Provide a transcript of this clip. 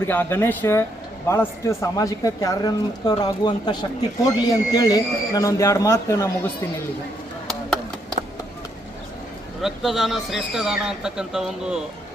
ಆ ಗಣೇಶ ಭಾಳಷ್ಟು ಸಾಮಾಜಿಕ ಕಾರ್ಯೋನ್ಮುಖರಾಗುವಂಥ ಶಕ್ತಿ ಕೊಡಲಿ ಅಂತೇಳಿ ನಾನು ಒಂದು ಎರಡು ಮಾತು ನಾನು ಮುಗಿಸ್ತೀನಿ ಇಲ್ಲಿಗೆ. ರಕ್ತದಾನ ಶ್ರೇಷ್ಠ ದಾನ ಅಂತಕ್ಕಂಥ ಒಂದು.